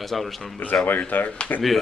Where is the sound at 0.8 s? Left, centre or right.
Left.